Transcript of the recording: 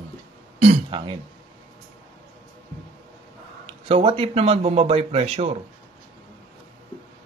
hangin. So, what if naman bumaba yung pressure?